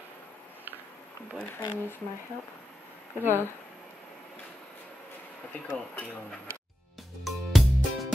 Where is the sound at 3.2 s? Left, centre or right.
Left.